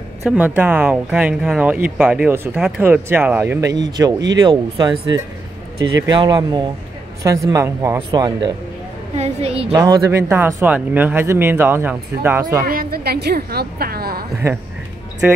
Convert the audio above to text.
这么大，我看一看哦，165，它特价啦，原本195，165算是，姐姐不要乱摸，算是蛮划算的。它是19。然后这边大蒜，你们还是明天早上想吃大蒜？这感觉好饱哦。这个。